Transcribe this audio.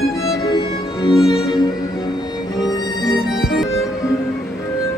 (no speech)